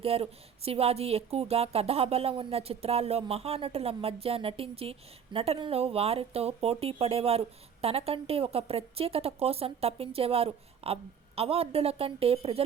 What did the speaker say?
శివాజీ ఎక్కువగా కథాబలం ఉన్న చిత్రాల్లో మహానటుల మధ్య నటించి నటనలో వారితో పోటీ పడేవారు. తనకంటే ఒక ప్రత్యేకత కోసం తపించేవారు. అవార్డుల కంటే ప్రజల.